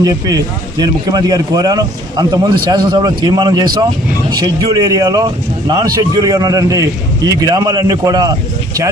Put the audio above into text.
చెప్పి నేను ముఖ్యమంత్రి గారికి కోరాను. అంతకుముందు శాసనసభలో తీర్మానం చేశాం. షెడ్యూల్ ఏరియాలో నాన్ షెడ్యూల్గా ఉన్నటువంటి ఈ గ్రామాలన్నీ కూడా.